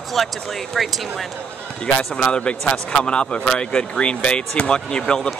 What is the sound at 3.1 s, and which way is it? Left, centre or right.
Speech, centre.